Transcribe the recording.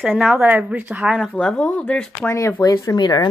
And now that I've reached a high enough level, there's plenty of ways for me to earn.